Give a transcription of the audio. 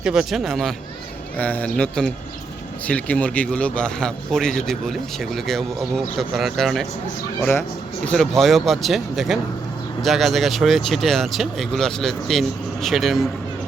দেখতে পাচ্ছেন আমার নতুন সিল্কি মুরগিগুলো বা পরি যদি বলি, সেগুলোকে অবমুক্ত করার কারণে ওরা কিছুটা ভয়ও পাচ্ছে। দেখেন জায়গায় জায়গায় ছড়িয়ে ছিটে আছে। এগুলো আসলে তিন শেডের।